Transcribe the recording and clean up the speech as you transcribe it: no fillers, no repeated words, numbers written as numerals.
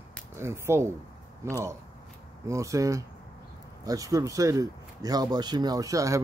And fold. No. You know what I'm saying? Like scripture say that Yahweh Shem Yahushua.